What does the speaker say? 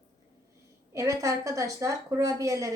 Evet arkadaşlar, kurabiyeleri